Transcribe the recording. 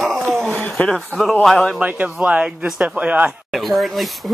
In a little while I might get flagged, just FYI. Currently.